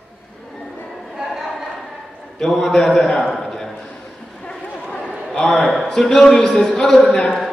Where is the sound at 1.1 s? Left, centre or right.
Centre.